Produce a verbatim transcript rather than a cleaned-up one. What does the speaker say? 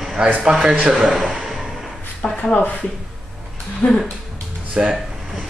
Dai, spacca il cervello. Spacca l'offi. Se.